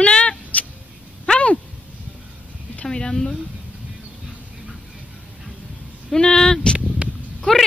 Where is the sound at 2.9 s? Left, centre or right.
Centre.